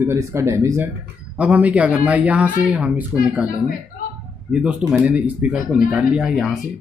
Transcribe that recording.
Speaker इसका damage है। अब हमें क्या करना है, यहाँ से हम इसको निकाल लेंगे। ये दोस्तों मैंने स्पीकर को निकाल लिया है यहाँ से।